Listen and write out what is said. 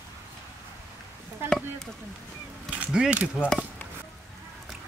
তাহলে 2 একর। 2 छु थ्व।